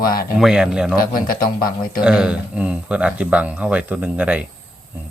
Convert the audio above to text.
ว่า แม่นแล้วเนาะ ก็เพิ่นก็ต้องบังไว้ตัวหนึง เออเพิ่นอาจจะบังเข้าไว้ตัวหนึ่งก็ได้